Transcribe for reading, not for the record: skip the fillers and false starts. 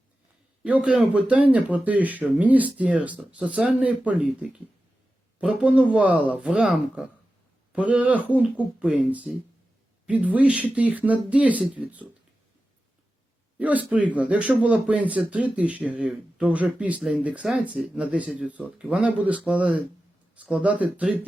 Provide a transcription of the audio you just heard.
І окреме питання про те, що Міністерство соціальної політики пропонувало в рамках перерахунку пенсій підвищити їх на 10%. І ось приклад, якщо була пенсія 3 тисячі гривень, то вже після індексації на 10% вона буде складати 3.